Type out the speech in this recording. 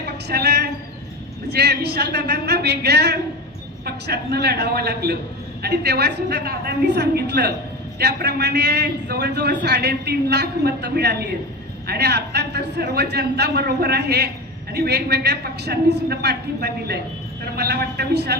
पक्षाला म्हणजे विशालदादांना वेगळ्या पक्षातनं लढावं लागलं आणि तेव्हा सुद्धा दादांनी सांगितलं त्याप्रमाणे जवळजवळ 3.5 लाख मतं मिळाली आहेत. आणि आता तर सर्व जनता बरोबर आहे आणि वेगवेगळ्या पक्षांनी सुद्धा पाठिंबा दिलाय. तर मला वाटतं विशाल.